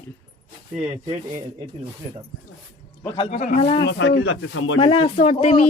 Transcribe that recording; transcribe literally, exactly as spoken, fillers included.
ते सेट येतील, उशीर येतात. मग खालपासून मला असं लागते शंभर. मला असं वाटतं मी.